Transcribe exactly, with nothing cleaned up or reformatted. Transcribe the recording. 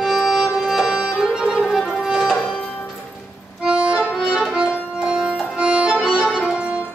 (no speech)